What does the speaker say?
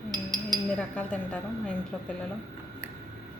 ఇన్ని రకాలు తింటారు మా ఇంట్లో పిల్లలు.